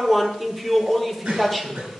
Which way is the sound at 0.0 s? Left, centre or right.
Centre.